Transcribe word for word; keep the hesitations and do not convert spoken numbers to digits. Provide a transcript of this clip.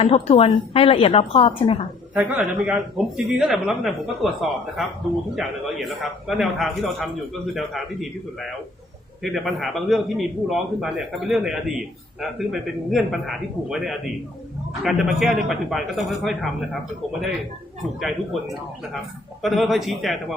ทบทวนให้ละเอียดรอบคอบใช่ไหมคะ ใช่ก็อาจจะมีการผมจริงๆตั้งแต่ผมรับตำแหน่งผมก็ตรวจสอบนะครับ ดูทุกอย่างอย่างละเอียดแล้วครับก็แนวทางที่เราทำอยู่ก็คือแนวทางที่ดีที่สุดแล้ว เพียงแต่ปัญหาบางเรื่องที่มีผู้ร้องขึ้นมาเนี่ยก็เป็นเรื่องในอดีตนะซึ่งเป็นเป็นเงื่อนปัญหาที่ผูกไว้ในอดีต การจะมาแก้ในปัจจุบันก็ต้องค่อยๆทำนะครับมันคงไม่ได้ถูกใจทุกคนนะครับ ก็ต้องค่อยๆชี้แจงทำความ